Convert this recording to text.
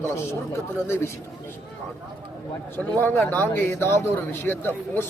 சுருக்கத்துல இருந்தே வீசிட்டான். சொல்லுவாங்க, நாங்க ஏதாவது ஒரு விஷயத்தை ஃபோர்ஸ்.